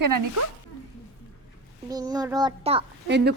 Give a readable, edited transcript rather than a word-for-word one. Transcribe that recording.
ఓకేనా నీకు? నిన్ను రోట. ఎందుకు?